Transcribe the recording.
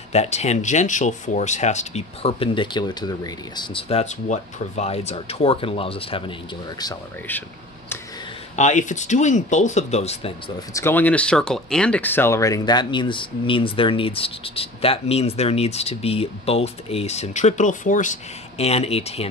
That tangential force has to be perpendicular to the radius, and so that's what provides our torque and allows us to have an angular acceleration. If it's doing both of those things, though, if it's going in a circle and accelerating, that means there needs to be both a centripetal force and a